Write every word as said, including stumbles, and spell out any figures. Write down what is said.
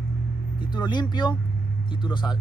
Título limpio, título